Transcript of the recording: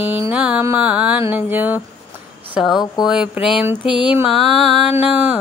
ના માનજો. સૌ કોઈ પ્રેમથી માન.